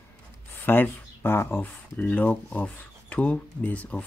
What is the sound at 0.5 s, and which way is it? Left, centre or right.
Speech, left.